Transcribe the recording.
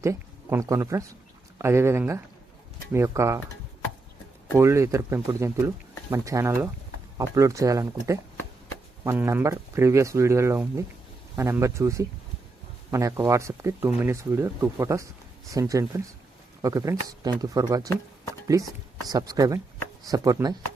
అయితే కొనుక్కోండి ఫ్రెండ్స్. అదేవిధంగా మీ యొక్క కోళ్ళు, ఇతర పెంపుడు జంతువులు మన ఛానల్లో అప్లోడ్ చేయాలనుకుంటే మన నెంబర్ ప్రీవియస్ వీడియోలో ఉంది. ఆ నెంబర్ చూసి మన యొక్క వాట్సాప్కి 2 minutes video, 2 photos send చేయండి friends. Okay friends, thank you for watching. Please subscribe and support my.